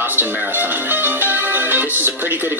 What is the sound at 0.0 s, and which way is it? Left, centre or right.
Speech, right.